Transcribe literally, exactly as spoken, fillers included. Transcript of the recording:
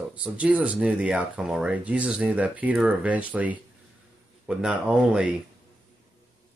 So Jesus knew the outcome already. Jesus knew that Peter eventually would not only